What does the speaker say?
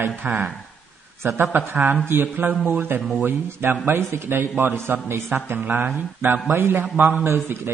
ងថា សតិប្បដ្ឋានជាផ្លូវមូលតែមួយ ដើម្បីសេចក្តីបរិសុទ្ធនៃសត្វទាំងឡាយ ដើម្បីលះបង់នូវសេចក្តី។